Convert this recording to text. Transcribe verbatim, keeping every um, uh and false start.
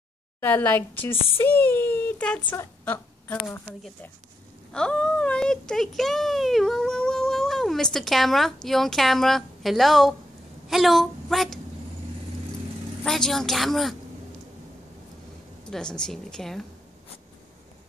I like to see. That's what. Oh, I don't know how to get there. All right, okay. Whoa, whoa, whoa, whoa, whoa. Mister Camera, you on camera? Hello? Hello, Red. Red, you on camera? Doesn't seem to care.